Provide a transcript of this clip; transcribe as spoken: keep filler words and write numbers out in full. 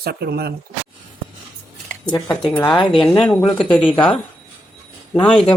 சாப்பிட்டு ரொம்ப நல்லா இருக்கும். இங்கே பார்த்தீங்களா, இது என்னன்னு உங்களுக்கு தெரியுதா? நான் இதை